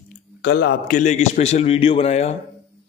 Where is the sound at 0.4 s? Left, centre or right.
Left.